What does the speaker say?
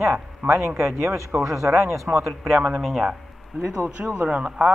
Маленькая девочка уже заранее смотрит прямо на меня. Little children are